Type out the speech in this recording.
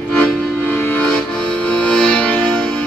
(no speech)